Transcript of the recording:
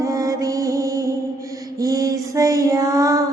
యేసయ్యా.